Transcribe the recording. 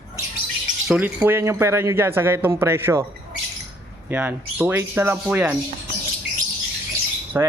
Sulit po yan yung pera nyo dyan sa ganitong presyo. Yan. 2.8 na lang po yan. So,